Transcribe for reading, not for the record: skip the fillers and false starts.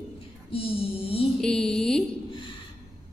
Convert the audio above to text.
E. E.